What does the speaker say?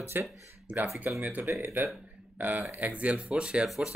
হচ্ছে গ্রাফিক্যাল মেথডে এটার axial force, share force.